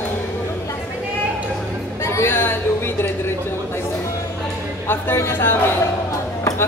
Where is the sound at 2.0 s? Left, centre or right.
Left.